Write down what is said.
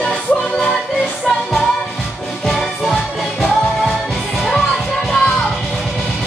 Just won't let this sunlight. Who cares what they gonna say? Come on, stand up!